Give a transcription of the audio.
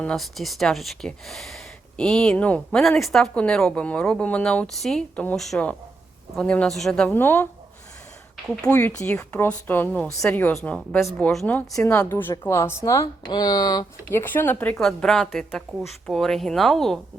У нас ті стяжечки. І, ну, ми на них ставку не робимо. Робимо на оці, тому що вони в нас вже давно. Купують їх просто, ну, серйозно, безбожно. Ціна дуже класна. Якщо, наприклад, брати таку ж по оригіналу,